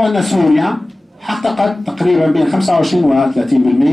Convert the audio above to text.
أن سوريا حققت تقريبا بين 25 و 30%.